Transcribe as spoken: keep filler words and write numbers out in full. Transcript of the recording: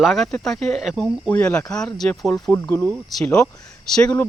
লাগাতে থাকে এবং ওই এলাকার যে ফল ফুডগুলো ছিল সেগুলো।